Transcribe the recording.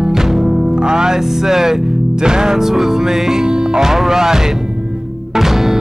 I say, dance with me, alright.